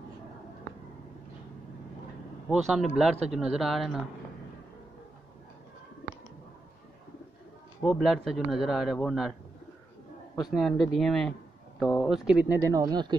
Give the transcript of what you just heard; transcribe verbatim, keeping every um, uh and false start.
वो सामने ब्लड सा जो नज़र आ रहा है ना, वो ब्लड सा जो नज़र आ रहा है वो नर, उसने अंडे दिए हुए हैं। तो उसके भी इतने दिन हो गए उसके।